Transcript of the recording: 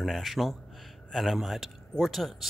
International, and I'm at Horta.